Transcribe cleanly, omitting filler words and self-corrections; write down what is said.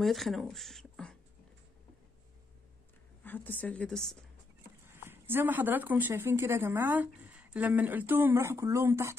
ما يتخنقوش. أحط السجاد الصلاة زي ما حضراتكم شايفين كده يا جماعة، لما نقلتهم راحوا كلهم تحت.